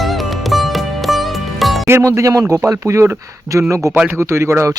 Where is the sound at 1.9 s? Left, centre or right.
Right.